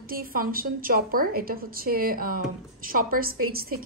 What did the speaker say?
Function chopper, এটা হচ্ছে shoppers page থেকে।